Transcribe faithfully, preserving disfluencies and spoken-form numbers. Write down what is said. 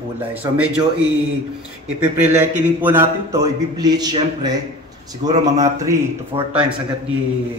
Kulay. So medyo i- ipi-pre-lightening po natin to, i-bleach syempre, siguro mga three to four times hanggat di.